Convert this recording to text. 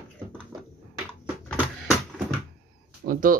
Untuk